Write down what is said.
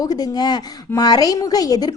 போகுதுங்க. மறைமுக எதிர்ப்பு.